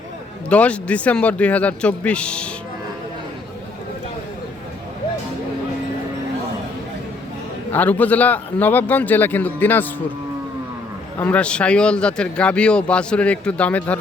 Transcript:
10 December 2024। আর উপজেলা নবাবগঞ্জ, জেলা কিন্তু দিনাজপুর। আমরা সাইওয়াল জাতের গাভী ও বাছুরের একটু দামের।